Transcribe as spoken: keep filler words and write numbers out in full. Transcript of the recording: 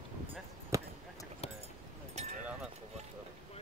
Lässt sich nicht kriegen, ne? Nee. Wäre andersrum.